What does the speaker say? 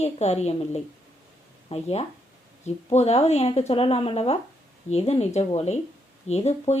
காரியமில்லை. ஐயா, இப்போதாவது எனக்கு சொல்லலாம் அல்லவா, எது நிஜ ஓலை, எது பொய்?